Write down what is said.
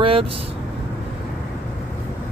Ribs.